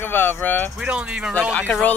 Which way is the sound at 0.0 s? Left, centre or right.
Left.